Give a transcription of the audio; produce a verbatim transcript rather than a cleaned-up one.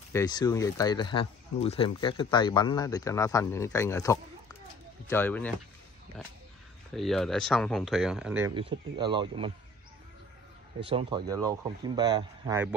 Dày xương dày tay ra ha, nuôi thêm các cái tay bánh đó để cho nó thành những cái cây nghệ thuật chơi với nha. Đấy. Thì giờ để xong hoàn thiện, anh em yêu thích alo cho mình. Cái số điện thoại Zalo không chín ba hai bốn.